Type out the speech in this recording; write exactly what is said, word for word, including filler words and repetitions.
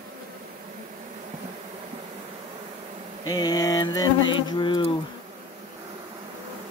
And then they drew.